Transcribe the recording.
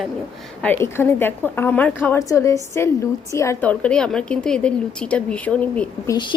জানিও। আর এখানে দেখো আমার খাবার চলে এসেছে, লুচি আর তরকারি। আমার কিন্তু এদের লুচিটা ভীষণই বেশি।